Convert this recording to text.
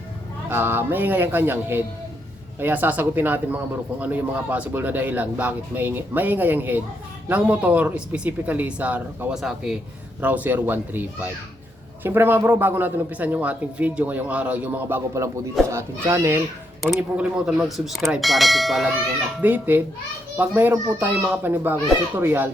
Maingay ang kanyang head. Kaya sasagutin natin, mga bro, kung ano yung mga possible na dahilan bakit maingay ang head ng motor, specifically sa Kawasaki Rouser 135. Siyempre, mga bro, bago natin umpisan yung ating video ngayong araw, yung mga bago pa lang po dito sa ating channel, huwag niyo pong kalimutan mag-subscribe para po palagi kang updated pag mayroon po tayong mga panibagong tutorial.